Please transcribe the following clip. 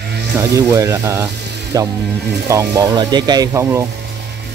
Ở dưới quê là trồng toàn bộ là trái cây không luôn.